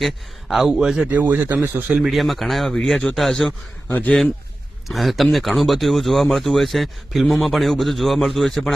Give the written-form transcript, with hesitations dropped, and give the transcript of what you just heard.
કે આવું હોય છે, તેવું હોય છે. તમે સોશિયલ મીડિયામાં ઘણા એવા વિડીયા જોતા હશો, જે તમને ઘણું બધું એવું જોવા મળતું હોય છે. ફિલ્મોમાં પણ એવું બધું જોવા મળતું હોય છે, પણ.